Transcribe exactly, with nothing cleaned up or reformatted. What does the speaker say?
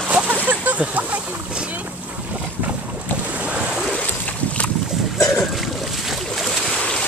Oh, this is flying.